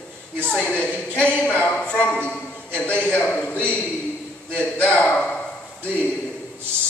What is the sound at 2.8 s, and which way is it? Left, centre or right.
A man's voice, left.